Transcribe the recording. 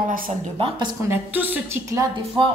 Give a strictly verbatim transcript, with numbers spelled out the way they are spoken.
Dans la salle de bain, parce qu'on a tout ce tic-là, des fois.